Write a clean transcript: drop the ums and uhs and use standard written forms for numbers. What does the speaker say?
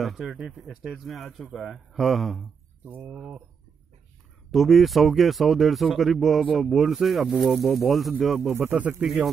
Maturity stage में आ चुका है। हाँ हाँ। तो भी 100 के 100-150 करीब बॉल से अब बॉल से बता सकते हैं कि।